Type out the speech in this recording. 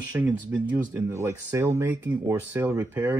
It's been used in like sail making or sail repairing.